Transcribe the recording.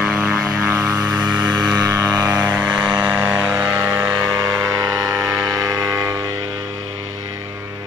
(no speech)